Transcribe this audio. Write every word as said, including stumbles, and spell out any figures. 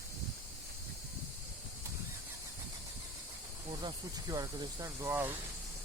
Buradan su çıkıyor arkadaşlar, doğal.